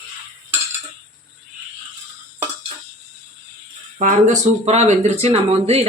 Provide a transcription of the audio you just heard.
பாருங்கள், சூப்பராக வெந்துருச்சு. நம்ம வந்து இதை